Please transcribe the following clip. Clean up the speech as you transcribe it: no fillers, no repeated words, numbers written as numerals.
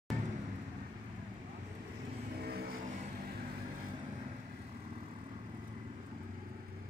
(no speech)